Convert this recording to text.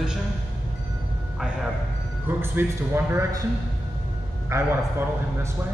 I have hook sweeps to one direction. I want to funnel him this way.